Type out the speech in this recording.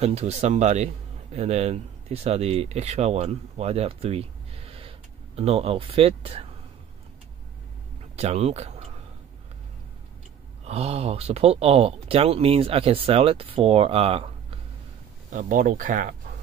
To somebody, and then these are the extra one. Why do I have three? No outfit. Junk. Oh, suppose. Oh, junk means I can sell it for a bottle cap.